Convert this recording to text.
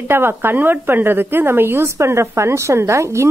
டேட்டாவை கன்வெர்ட் பண்றதுக்கு நம்ம யூஸ் பண்ற ஃபங்க்ஷன் தான்.